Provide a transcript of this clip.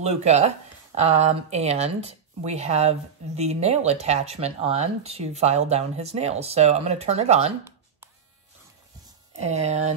Luca, and we have the nail attachment on to file down his nails. So I'm going to turn it on. And